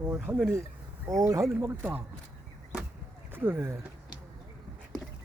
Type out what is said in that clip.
하늘이 맑다. 푸르네.